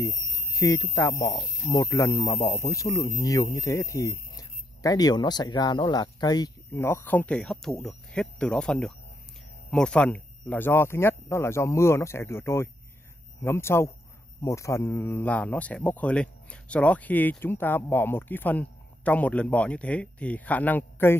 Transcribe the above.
Khi chúng ta bỏ một lần mà bỏ với số lượng nhiều như thế thì cái điều nó xảy ra đó là cây nó không thể hấp thụ được hết từ đó phân được. Một phần là do thứ nhất đó là do mưa nó sẽ rửa trôi, ngấm sâu, một phần là nó sẽ bốc hơi lên. Do đó khi chúng ta bỏ một cái phân trong một lần bỏ như thế thì khả năng cây